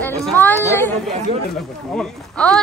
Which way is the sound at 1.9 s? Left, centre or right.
Centre.